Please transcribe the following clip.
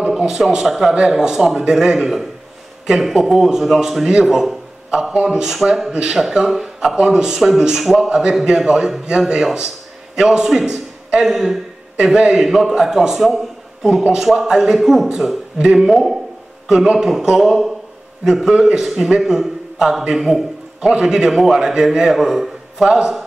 Conscience à travers l'ensemble des règles qu'elle propose dans ce livre, à prendre soin de chacun, à prendre soin de soi avec bienveillance. Et ensuite, elle éveille notre attention pour qu'on soit à l'écoute des mots que notre corps ne peut exprimer que par des mots. Quand je dis des mots à la dernière phrase,